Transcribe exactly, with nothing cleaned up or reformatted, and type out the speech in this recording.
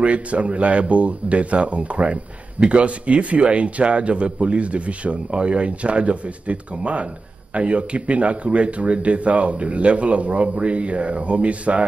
And reliable data on crime. Because if you are in charge of a police division or you are in charge of a state command and you're keeping accurate data of the level of robbery, uh, homicide,